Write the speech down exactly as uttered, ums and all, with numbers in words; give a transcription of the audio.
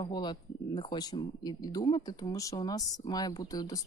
Голод не хочемо і, і думати, тому що у нас має бути.